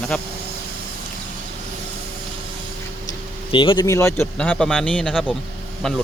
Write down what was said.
นะครับ สีก็จะมีรอยจุดนะครับประมาณนี้นะครับผมมันหลุด